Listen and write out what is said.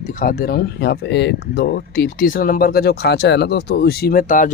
दिखा दे रहा हूँ। यहाँ पे 1 2 3, तीसरा नंबर का जो खांचा है ना दोस्तों, उसी में तार।